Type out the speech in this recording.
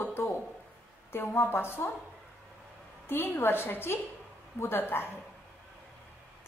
होतो तेव्हापासून 3 वर्षाची मुदत आहे.